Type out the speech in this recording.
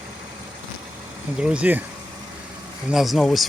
Друзі, в нас знову.